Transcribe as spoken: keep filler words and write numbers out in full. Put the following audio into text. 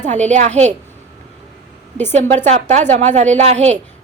झालेले आहे. डिसेंबरचा हप्ता जमा झालेला आहे.